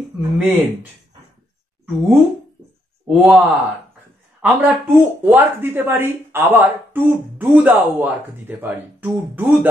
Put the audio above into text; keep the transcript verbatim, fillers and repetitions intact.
Made to work. আমরা two work দিতে পারি, আবার to do the work দিতে পারি, টু do.